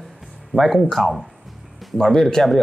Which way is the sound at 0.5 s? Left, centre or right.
Centre.